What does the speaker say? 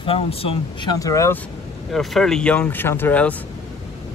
Found some chanterelles. They're fairly young chanterelles.